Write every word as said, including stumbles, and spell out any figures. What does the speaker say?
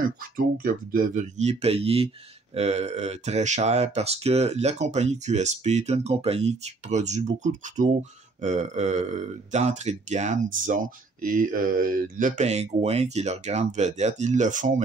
Un couteau que vous devriez payer euh, euh, très cher parce que la compagnie Q S P est une compagnie qui produit beaucoup de couteaux euh, euh, d'entrée de gamme, disons, et euh, le Pingouin, qui est leur grande vedette, ils le font.